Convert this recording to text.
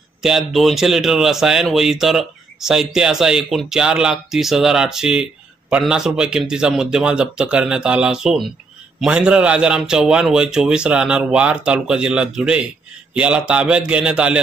त्यात 200 लिटर रसायन व इतर साहित्य असा एकूण 4,30,850 रुपये किमतीचा मुद्देमाल जप्त करण्यात आला असून महेंद्र राजाराम चव्हाण वय 24 राहणार वार, तालुका जिल्हा धुळे याला ताब्यात घेण्यात आले.